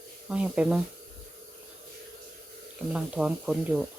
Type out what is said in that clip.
เอาแห้งไปมึง กำลังถอนขนอยู่